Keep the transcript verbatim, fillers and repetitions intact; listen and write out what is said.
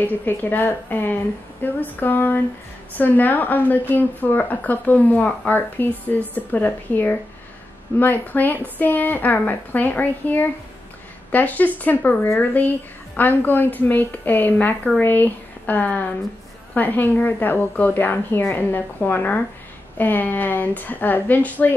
To pick it up and it was gone. So now I'm looking for a couple more art pieces to put up here. My plant stand, or my plant right here, that's just temporarily. I'm going to make a macrame um, plant hanger that will go down here in the corner, and uh, eventually.